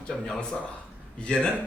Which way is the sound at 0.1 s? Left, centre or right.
Centre.